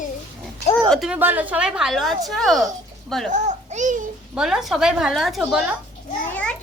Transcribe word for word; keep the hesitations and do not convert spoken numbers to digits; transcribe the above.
ও, তুমি বলো সবাই ভালো আছো? বলো, বলো সবাই ভালো আছো বলো।